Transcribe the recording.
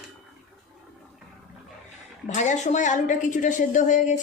ভাজার সময় আলুটা কিছুটা সেদ্ধ হয়ে গেছে।